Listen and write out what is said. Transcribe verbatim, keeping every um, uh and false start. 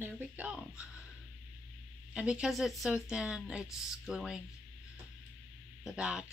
There we go. And because it's so thin, it's gluing the back.